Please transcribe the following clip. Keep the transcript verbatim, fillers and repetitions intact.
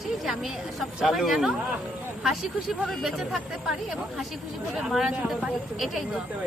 যে আমি সবসময় যেন হাসি খুশি ভাবে বেঁচে থাকতে পারি এবং হাসি খুশি ভাবে মারা যেতে পারি, এটাই দোয়া।